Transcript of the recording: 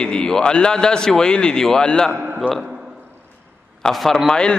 دی او الله داسې ویلي دی او الله ګوره فرمایل.